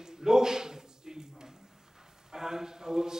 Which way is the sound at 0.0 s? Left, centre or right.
Centre.